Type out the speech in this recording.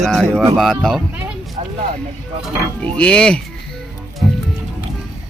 Grabe mga bata oh. Sige.